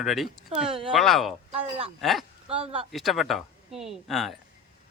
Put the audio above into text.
Ready? കൊള്ളാവോ? ഏ, ഇഷ്ടപ്പെട്ടോ? ആ.